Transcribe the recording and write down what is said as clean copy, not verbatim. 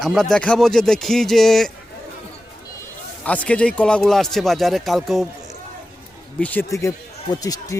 আমরা দেখাবো যে দেখি যে আজকে যেই কলাগুলো আসছে বাজারে, কালকেও 20 থেকে 25টি।